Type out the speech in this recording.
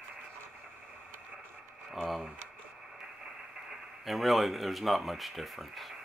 And really, there's not much difference.